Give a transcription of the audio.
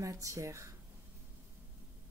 Matière.